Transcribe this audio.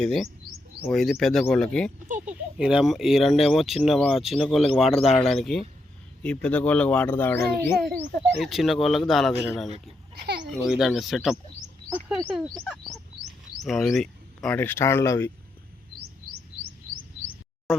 ఇది పెద్ద కోళ్ళకి. ఈ రెండేమో చిన్న చిన్న కోళ్ళకి వాటర్ తాగడానికి, ఈ పెద్ద కోళ్ళకి వాటర్ తాగడానికి, ఈ చిన్న కోళ్ళకి దానా తినడానికి. ఇదండి సెటప్. ఇది వాటికి స్టాండ్లు అవి.